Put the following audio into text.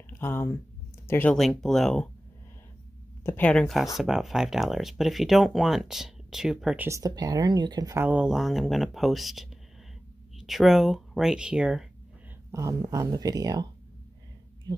There's a link below. The pattern costs about $5, but if you don't want to purchase the pattern, you can follow along. I'm going to post each row right here on the video. You'll